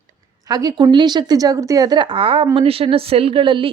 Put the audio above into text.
ಹಾಗೆ ಕುಂಡಲಿನಿ ಶಕ್ತಿ ಜಾಗೃತಿ ಆದರೆ ಆ ಮನುಷ್ಯನ ಸೆಲ್ಗಳಲ್ಲಿ.